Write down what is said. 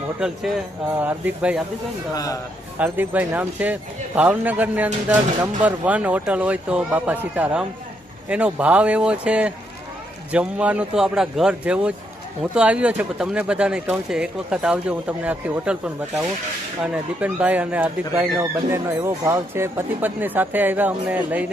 Hotel છે. હાર્દિકભાઈ, હાર્દિકભાઈ ને? હાર્દિકભાઈ નામ છે. ભાવનગરની અંદર નંબર 1 હોટલ હોય તો બાપા સીતારામ. એનો ભાવ એવો છે, જમવાનું તો આપણા ઘર જેવું જ. હું તો આવ્યો છું, પણ તમને બધાને કહું છે, એક વખત આવજો, હું તમને આખી હોટલ પણ બતાવું. અને દીપેનભાઈ અને હાર્દિકભાઈનો બંનેનો એવો ભાવ છે, પતિ પત્ની સાથે આવ્યા અમને લઈને.